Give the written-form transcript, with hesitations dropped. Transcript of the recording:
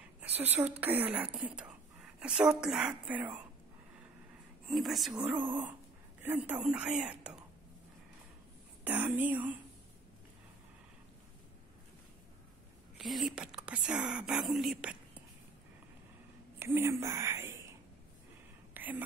Nasusuot kaya lahat nito? Nasuot lahat pero yung iba siguro ilang taon na kaya to. Dami oh. Lilipat ko pa sa bagong lipat kami ng bahay. Kaya.